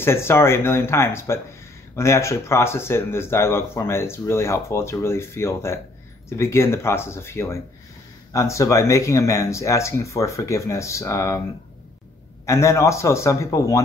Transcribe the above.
Said sorry a million times, but when they actually process it in this dialogue format, it's really helpful to really feel that, to begin the process of healing. So by making amends, asking for forgiveness, and then also some people want